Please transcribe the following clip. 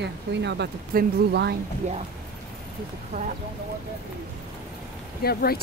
Yeah, we know about the thin blue line. Yeah. Piece of crap. I don't know what that means. Yeah, right.